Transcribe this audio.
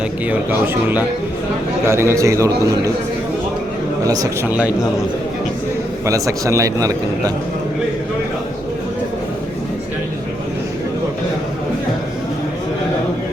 അവർക്ക് ആവശ്യമുള്ള കാര്യങ്ങൾ ചെയ്തു കൊടുക്കുന്നുണ്ട്. പല സെക്ഷനിലായിട്ട് നടക്കുന്നുണ്ട്.